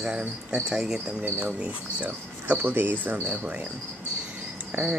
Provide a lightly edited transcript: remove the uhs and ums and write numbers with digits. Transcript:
At them. That's how I get them to know me. So a couple days they'll know who I am. All right.